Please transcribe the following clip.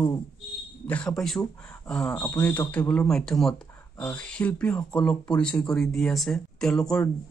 দেখা পাইছোঁ আপুনি টক টেবুলৰ মাধ্যমত শিল্পীসকলক পৰিচয় কৰি দি আছে তেওঁলোকৰ।